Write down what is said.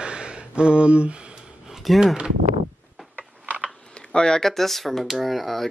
Yeah. Oh yeah, I got this from a